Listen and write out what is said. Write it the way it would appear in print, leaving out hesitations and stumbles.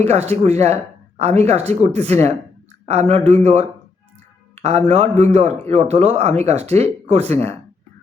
কাজটি করি না, আমি কাজটি করতেছি না। I am not doing the work. I am not doing the work, এর অর্থ হলো আমি কাজটি করছি না।